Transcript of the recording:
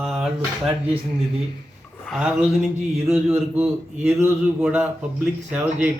వాళ్ళు స్టార్ట్ చేసింది ఇది. ఆ రోజు నుంచి ఈ రోజు వరకు ఏ రోజు కూడా పబ్లిక్ సేవ చేయటం.